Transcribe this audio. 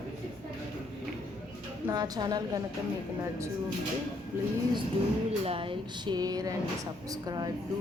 నా ఛానల్ కనుక మీకు నచ్చి ఉంటే please do like, share and subscribe to.